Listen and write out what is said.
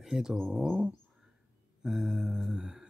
해도.